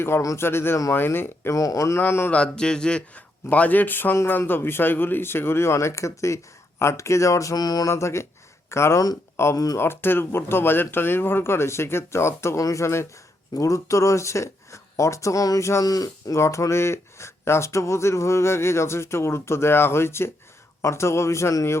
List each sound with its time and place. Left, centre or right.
0.3 s speech: left
1.5 s speech: left
2.0 s speech: left
2.3 s a man's voice: centre; by 7.5 s left
7.5 s a sound: left
7.9 s speech: left
15.8 s speech: left
16.4 s speech: left